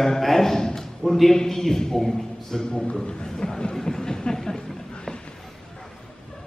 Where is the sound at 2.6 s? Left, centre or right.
Left.